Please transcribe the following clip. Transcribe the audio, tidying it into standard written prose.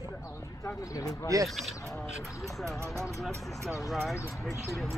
Yes. I want to bless this ride. Just make sure that we.